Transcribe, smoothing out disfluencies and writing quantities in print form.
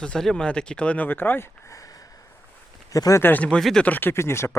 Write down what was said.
Взагалі в мене такий калиновий край. Я про не теж зніму відео трошки пізніше.